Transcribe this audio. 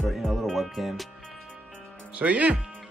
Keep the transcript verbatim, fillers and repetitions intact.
But, you know, a little webcam. So, yeah.